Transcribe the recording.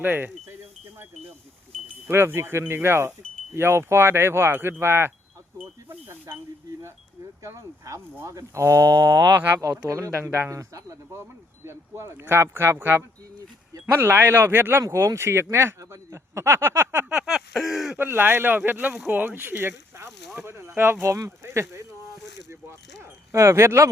เลย ใส่เดี๋ยวจะมาก็เริ่มสิขึ้นกัน เริ่มสิขึ้นอีกแล้วเยาพ่อใดพ่อขึ้นว่า เอาตัวที่มันดังๆดีๆนะกำลังถามหมอกัน อ๋อครับ เอาตัวมันดัง เป็นสัตว์แล้วเนี่ยเพราะว่ามันเดือนกว่าแล้วเนี่ย ๆ ครับครับครับ มันที27 มันไหลายแล้วเพชรลำโขงฉีกเนี่ย เออมันสิ มันไหลายแล้วเพชรลำโขงฉีก ถามหมอเพิ่นนั่นล่ะ ครับผม ใช้ไหนนอเพิ่นก็สิบอกเนี่ย เออเพชรลำ